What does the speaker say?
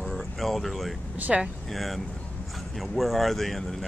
Elderly. Sure. And, you know, where are they in the